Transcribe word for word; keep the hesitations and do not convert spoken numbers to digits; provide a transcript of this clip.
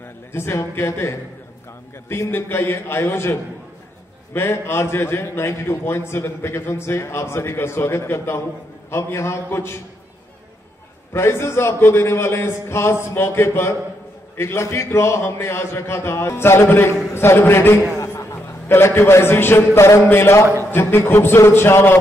जिसे हम कहते हैं। तीन दिन का ये आयोजन, मैं आरजे अजय बानवे पॉइंट सात big F M से आप सभी का स्वागत करता हूं। हम यहाँ कुछ प्राइजेस आपको देने वाले हैं इस खास मौके पर। एक लकी ड्रॉ हमने आज रखा था, सेलिब्रेटिंग कलेक्टिवाइजेशन तरंग मेला। जितनी खूबसूरत शाम।